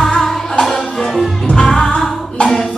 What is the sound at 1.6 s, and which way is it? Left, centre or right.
Music, centre.